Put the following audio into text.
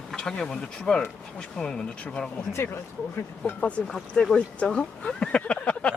자기가 먼저 출발하고 싶으면 먼저 출발하고. 언제 일어날지 모르겠어. 오빠 지금 각 재고 있죠?